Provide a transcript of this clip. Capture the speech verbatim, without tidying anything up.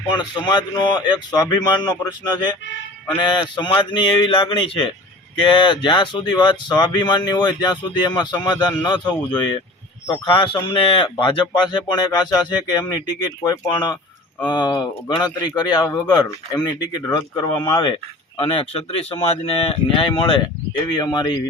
પણ સમાજનો એક સ્વાભિમાનનો પ્રશ્ન છે અને સમાજની એવી લાગણી છે કે જ્યાં સુધી વાત સ્વાભિમાનની હોય ત્યાં સુધી એમાં સમાધાન ન થવું જોઈએ. તો ખાસ અમને ભાજપ પાસે પણ એક આશા છે કે એમની ટિકિટ કોઈ પણ અ, ગણતરી કર્યા વગર એમની ટિકિટ રદ કરવામાં આવે અને ક્ષત્રિય સમાજને ન્યાય મળે એવી અમારી.